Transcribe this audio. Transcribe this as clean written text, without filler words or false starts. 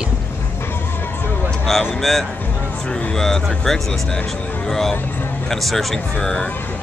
We met through Craigslist, actually. We were all kind of searching for